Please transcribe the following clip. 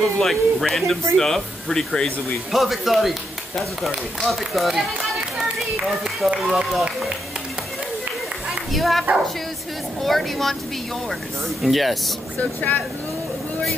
Of like random stuff pretty crazily. Perfect 30. That's a 30. Perfect 30. Perfect 30 right there. You have to choose whose board you want to be yours. Yes. So chat, who are you?